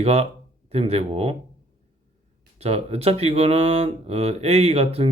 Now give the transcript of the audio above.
B가 되면 되고, 자, 어차피 이거는 A 같은.